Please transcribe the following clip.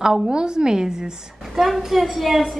Alguns meses. Quantos dias?